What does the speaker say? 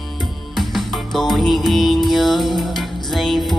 Tôi ghi nhớ giây phút.